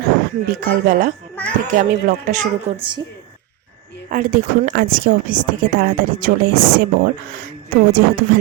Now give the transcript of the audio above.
বিকালবেলা থেকে আমি ব্লগটা শুরু করছি। আর দেখুন, আজকে অফিস থেকে তাড়াতাড়ি চলে এসছে বর। তো যেহেতু।